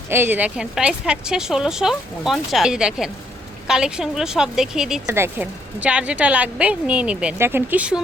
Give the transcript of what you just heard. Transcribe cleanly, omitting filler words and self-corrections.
এই যে দেখেন, প্রাইস থাকছে 1650। এই যে দেখেন, কালেকশনগুলো সব দেখিয়ে দিচ্ছে। দেখেন, যার যেটা লাগবে নিয়ে নেবেন। দেখেন কি সুন্দর।